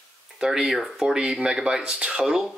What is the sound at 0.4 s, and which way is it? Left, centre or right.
Speech, centre.